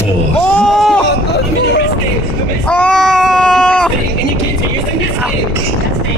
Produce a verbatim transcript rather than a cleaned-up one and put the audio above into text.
Oh! Oh!